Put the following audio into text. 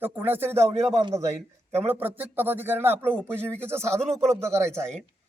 तर कुणाच तरी दावणीला बांधलं जाईल. त्यामुळे प्रत्येक पदाधिकाऱ्यांना आपलं उपजीविकेचं साधन उपलब्ध करायचं आहे.